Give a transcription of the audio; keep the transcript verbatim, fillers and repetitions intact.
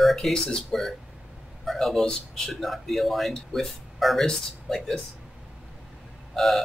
There are cases where our elbows should not be aligned with our wrist like this. Uh,